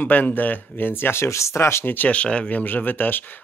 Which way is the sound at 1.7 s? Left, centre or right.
Left.